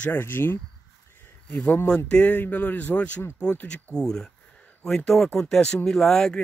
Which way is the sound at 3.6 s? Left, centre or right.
Centre.